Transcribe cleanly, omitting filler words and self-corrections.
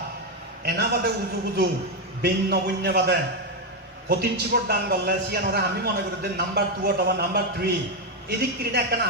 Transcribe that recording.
Ena bade uju uju, ben no bunne bade, kothin sibor dan gorle siyanore ami mone guri de number 2 othoba number 3. Edik gurinei ekkana.